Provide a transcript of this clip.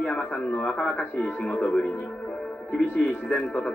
山さんの若々しい仕事ぶりに、厳しい自然と。